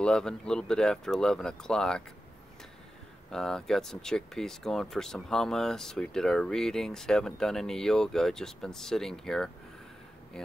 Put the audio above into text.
11, a little bit after 11 o'clock. Got some chickpeas going for some hummus. We did our readings, haven't done any yoga, just been sitting here.